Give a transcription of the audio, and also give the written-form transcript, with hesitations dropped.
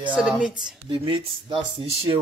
So the meat. The meat, that's the isi.